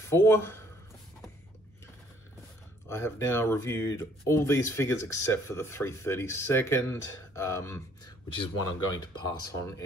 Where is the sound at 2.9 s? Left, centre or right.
Centre.